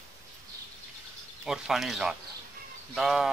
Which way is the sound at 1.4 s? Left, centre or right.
Centre.